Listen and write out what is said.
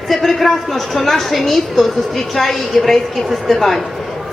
Це прекрасно, що наше місто зустрічає єврейський фестиваль.